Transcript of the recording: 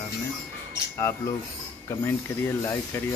सामने। आप लोग कमेंट करिए, लाइक करिए।